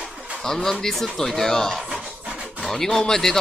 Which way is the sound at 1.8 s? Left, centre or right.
Centre.